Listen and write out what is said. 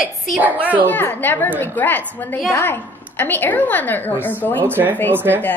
See the world. So, yeah, never regrets when they die. I mean, everyone are going to face the death.